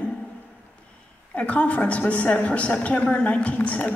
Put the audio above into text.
A conference was set for September 1970.